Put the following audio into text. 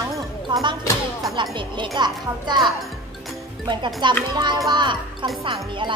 เพราะบางทีสำหรับเด็กเล็กอ่ะเขาจะ เหมือนกับจำไม่ได้ว่าคำสั่งมีอะไร